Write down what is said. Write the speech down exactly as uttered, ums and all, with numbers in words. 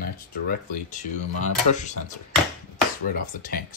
Connects directly to my pressure sensor. It's right off the tank.